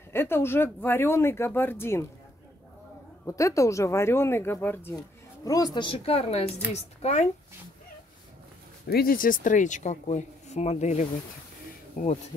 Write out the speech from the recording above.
Это уже вареный габардин. Вот это уже вареный габардин. Просто шикарная здесь ткань. Видите, стрейч какой в модели в этой. Вот.